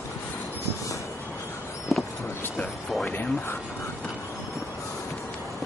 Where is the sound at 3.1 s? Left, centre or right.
Left.